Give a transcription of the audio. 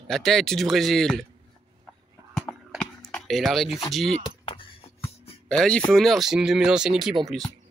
La tête du Brésil. Et l'arrêt du Fidji. Bah, vas-y, fais honneur, c'est une de mes anciennes équipes en plus.